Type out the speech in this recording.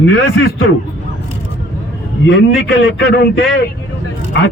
నిరసిస్తూ ఎన్నికలు ఎక్కడుంటే.